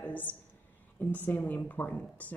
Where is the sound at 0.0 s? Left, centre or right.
Left.